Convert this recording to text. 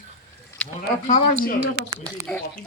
ও খাবার ভিডিও করছে।